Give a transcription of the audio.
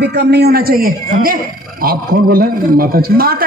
भी कम नहीं होना चाहिए, समझे? आप कौन बोल रहे हैं माता जी? माता।